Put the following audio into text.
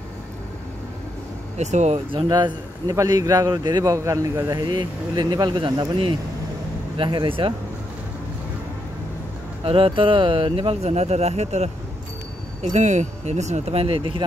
यस्तो झन्डा नेपाली ग्राहकहरू धेरै भएको कारणले गर्दाखेरि उसले नेपालको झन्डा पनि राखेको रहेछ। र तर नेपालको झन्डा त राख्यो, तर एकदमै हेर्नुहोस् न, तपाईँले देखिरहनु।